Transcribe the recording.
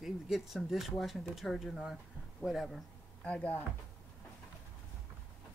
Get some dishwashing detergent or whatever I got.